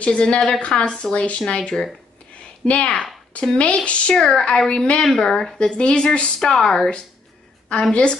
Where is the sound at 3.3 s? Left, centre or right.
Left.